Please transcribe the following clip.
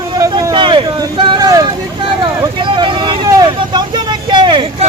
ವಕೀಲರ ಮೇಲೆ ದೌರ್ಜನ್ಯಕ್ಕೆ.